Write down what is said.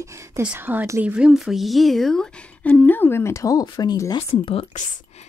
There's hardly room for you, and no room at all for any lesson books.